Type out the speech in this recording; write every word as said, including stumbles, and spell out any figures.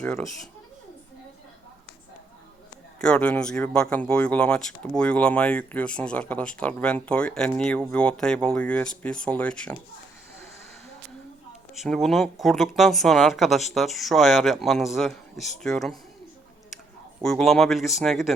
Diyoruz. Gördüğünüz gibi bakın, bu uygulama çıktı. Bu uygulamayı yüklüyorsunuz arkadaşlar. Ventoy, a new bootable U S B solution. Şimdi bunu kurduktan sonra arkadaşlar, şu ayar yapmanızı istiyorum. Uygulama bilgisine gidin.